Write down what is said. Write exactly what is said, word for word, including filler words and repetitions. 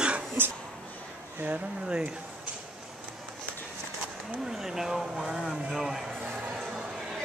Yeah, I don't really, I don't really know where I'm going.